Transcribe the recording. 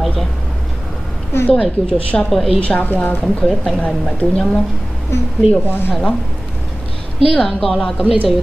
嘅，都係叫做 sharp 或 A sharp 啦。咁佢一定係唔係半音咯？呢個關係咯。呢兩個啦，咁你就要。